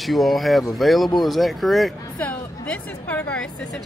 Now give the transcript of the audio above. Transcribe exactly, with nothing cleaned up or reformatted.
You all have available, is that correct? So this is part of our assistive